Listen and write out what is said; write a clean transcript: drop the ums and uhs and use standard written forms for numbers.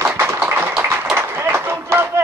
E tu già.